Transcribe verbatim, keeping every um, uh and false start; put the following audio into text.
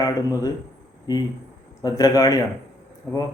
ആടുന്നത് ഈ ഭദ്രകാളിയാണ്. അപ്പോൾ.